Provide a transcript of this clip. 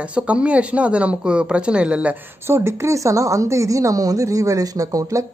So கம்மியாயிடுச்சுன்னா அது நமக்கு பிரச்சனை இல்லைல்ல. ஸோ டிக்ரீஸ் ஆனால் அந்த இதையும் நம்ம வந்து ரீவேல்யூஷன் அக்கௌண்ட்டில்.